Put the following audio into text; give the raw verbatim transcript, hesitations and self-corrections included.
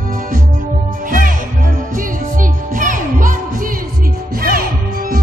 Hey! One, two, three, hey! One, two, three, hey!